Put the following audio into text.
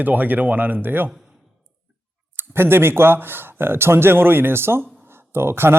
기도하기를 원하는데요. 팬데믹과 전쟁으로 인해서 또 가난